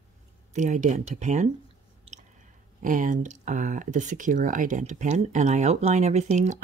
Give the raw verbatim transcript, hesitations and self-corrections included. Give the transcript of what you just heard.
The Identipen and uh, the Sakura Identipen, and I outline everything.